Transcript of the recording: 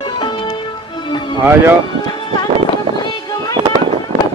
आ जाओ।